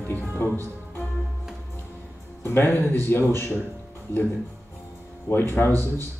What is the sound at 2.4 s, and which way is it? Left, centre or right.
Speech, left.